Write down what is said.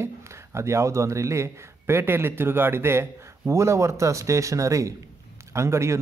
ಅದು ಯಾವುದು ಅಂದರೆ ಇಲ್ಲಿ ಪೇಟೆಯಲ್ಲಿ ತಿರುಗಾಡಿದೆ, ವೂಲವರ್ತ ಸ್ಟೇಷನರಿ ಅಂಗಡಿಯು.